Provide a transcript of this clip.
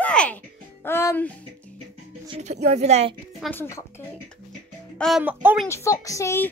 There. I'm gonna put you over there. Phantom Cupcake. Orange Foxy.